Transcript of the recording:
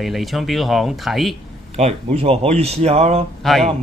嚟利昌錶行睇。係冇錯，可以試下咯。係。睇下。